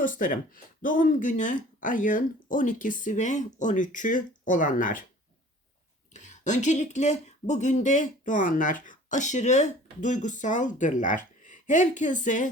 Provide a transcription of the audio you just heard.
Dostlarım, doğum günü ayın 12'si ve 13'ü olanlar. Öncelikle bugün de doğanlar aşırı duygusaldırlar. Herkese